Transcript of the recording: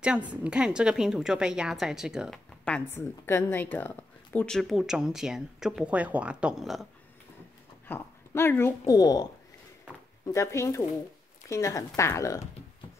这样子，你看你这个拼图就被压在这个板子跟那个不织布中间，就不会滑动了。好，那如果你的拼图拼得很大了，